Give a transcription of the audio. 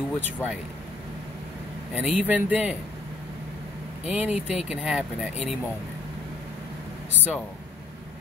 What's right. And even then, anything can happen at any moment. So,